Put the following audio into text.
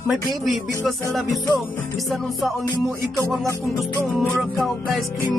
My baby, because I love you so. Bisan unsaon nimo, ikaw ang akong gusto. Mura ka og ice cream.